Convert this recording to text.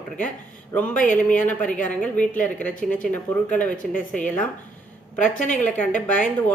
போட்டிருக்கேன். ரொம்ப எளிமையான பரிகாரங்கள், வீட்டில் இருக்கிற சின்ன சின்ன பொருட்களை வச்சுட்டே செய்யலாம். பிரச்சனைகளை கண்டு பயந்து.